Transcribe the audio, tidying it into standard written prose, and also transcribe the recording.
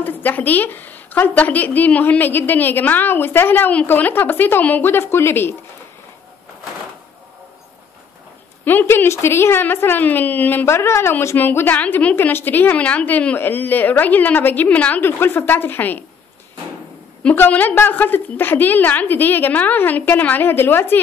التحديق. خلطة التحديق دي مهمة جدا يا جماعة وسهلة ومكوناتها بسيطة وموجودة في كل بيت. ممكن نشتريها مثلا من بره، لو مش موجودة عندي ممكن اشتريها من عند الراجل اللي أنا بجيب من عنده الكلفة بتاعة الحمام. مكونات بقى خلطة التحديق اللي عندي دي يا جماعة هنتكلم عليها دلوقتي.